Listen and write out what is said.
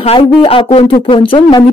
Highway a kon thuphon chun.